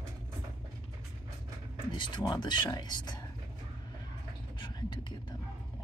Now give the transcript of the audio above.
These two are the shyest. Trying to get them.